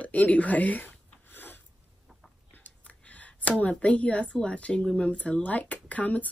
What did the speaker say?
Anyway, so I want to thank you guys for watching. Remember to like, comment,